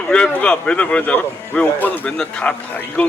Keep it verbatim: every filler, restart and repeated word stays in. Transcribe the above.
우리 와이프가 맨날 뭐라는지 알아? 왜 오빠는 맨날 다, 다 이건.